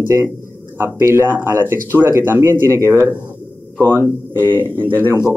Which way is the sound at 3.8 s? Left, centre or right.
Right.